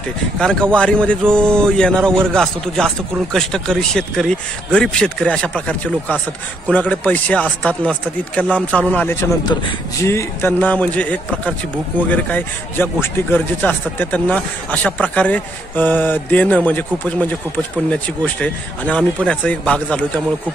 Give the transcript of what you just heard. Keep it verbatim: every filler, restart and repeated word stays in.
कारण का वारीमध्ये जो येणारा वर्ग असतो तो जास्त करून कष्टकरी शेतकरी, गरीब शेतकरी अशा प्रकारचे लोक असतात. कुणाकडे पैसे असतात नसतात, इतक्या लांब चालून आल्याच्या नंतर जी त्यांना म्हणजे एक प्रकारची भूक वगैरे काय ज्या गोष्टी गरजेच्या असतात त्या त्यांना अशा प्रकारे देणं म्हणजे खूपच म्हणजे खूपच पुण्याची गोष्ट आहे. आणि आम्ही पण याचा एक भाग झालो, त्यामुळे खूप.